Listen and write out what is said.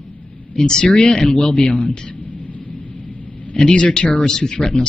in Syria and well beyond. And these are terrorists who threaten us.